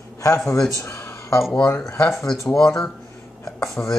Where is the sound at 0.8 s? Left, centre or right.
Left.